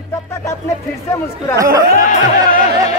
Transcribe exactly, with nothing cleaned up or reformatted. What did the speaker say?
तब तक आपने फिर से मुस्कुरा।